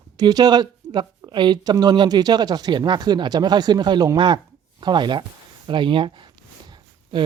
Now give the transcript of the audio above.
ฟิวเจอร์ก็ไอจำนวนเงินฟิวเจอร์ก็จะเสถียรมากขึ้น อาจจะไม่ค่อยขึ้นไม่ค่อยลงมากเท่าไหร่แล้วอะไรเงี้ย